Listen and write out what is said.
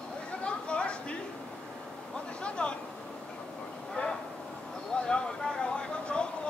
Is dat ook vast, die? Wat is dat dan? Ja, maar kijk, hij lijkt ook zo.